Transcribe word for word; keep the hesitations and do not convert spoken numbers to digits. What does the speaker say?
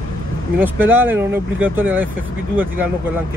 In ospedale non è obbligatoria la F F P due, ti danno quella anche.